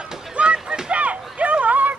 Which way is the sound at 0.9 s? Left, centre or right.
Right.